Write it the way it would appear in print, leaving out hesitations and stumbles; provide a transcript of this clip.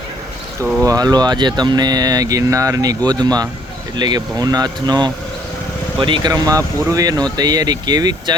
તો હાલો, આજે તમને ગિરનારની ગોદમાં, એટલે કે ભવનાથનો પરિક્રમા પૂર્વેનો તૈયારી કેવી.